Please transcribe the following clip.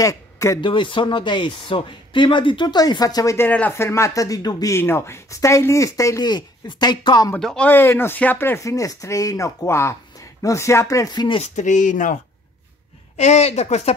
Check dove sono adesso. Prima di tutto vi faccio vedere la fermata di Dubino. Stai lì, stai lì, stai comodo. Oh, non si apre il finestrino qua. Non si apre il finestrino. E da questa